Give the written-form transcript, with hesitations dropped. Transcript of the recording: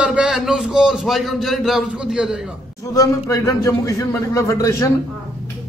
रुपया एनओस को और सफाई कर्मचारी ड्राइवर्स को दिया जाएगा। Sudan, president, Jammu Kashmir medical federation.